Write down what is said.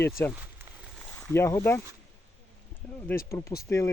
Ця ягода десь пропустили.